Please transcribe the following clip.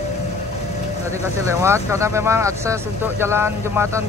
Tadi kasih lewat karena memang akses untuk jalan jembatan.